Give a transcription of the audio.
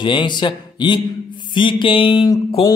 Audiência e fiquem com